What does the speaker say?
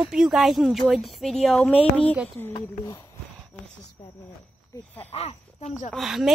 Hope you guys enjoyed this video. Maybe don't forget to leave and subscribe me a big fat thumbs up.